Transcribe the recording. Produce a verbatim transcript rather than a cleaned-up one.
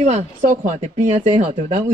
这马所看伫边仔这吼，就咱。